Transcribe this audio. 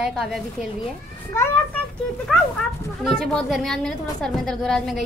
है, काव्या भी खेल रही है। नीचे बहुत गर्मी, आज मेरे थोड़ा सर में दर्द हो रहा है, आज मैं गई।